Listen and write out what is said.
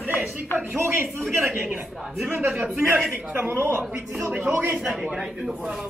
でしっかりと表現し続けなきゃいけない。自分たちが積み上げてきたものをピッチ上で表現しなきゃいけないっていうところ。